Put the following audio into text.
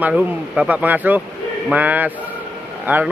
Almarhum Bapak Pengasuh Mas Arno.